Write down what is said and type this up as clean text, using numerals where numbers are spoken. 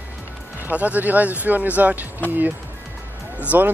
Was hatte die Reiseführerin gesagt? Die Sonne.